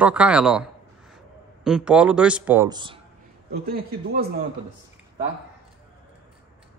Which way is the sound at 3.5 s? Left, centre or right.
Right.